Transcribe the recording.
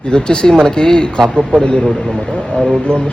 ఇది వచ్చేసి మనకి కాపురప్పాడు వెళ్ళే రోడ్ అనమాట. ఆ రోడ్లో ఉన్న